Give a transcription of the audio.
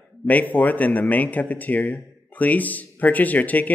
May 4th in the main cafeteria. Please purchase your ticket.